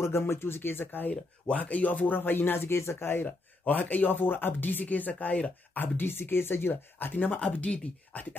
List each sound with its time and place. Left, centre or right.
0.0 s speech: left
1.1 s speech: left
3.3 s speech: left
5.8 s speech: left
7.3 s speech: left